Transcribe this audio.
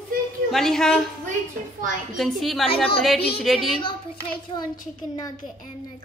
Maliha, you can see Maliha plate is ready. I got potato and chicken nugget and I